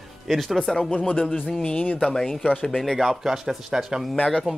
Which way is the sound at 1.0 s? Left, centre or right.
Left.